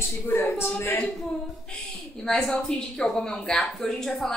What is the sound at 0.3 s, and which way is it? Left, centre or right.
Speech, left.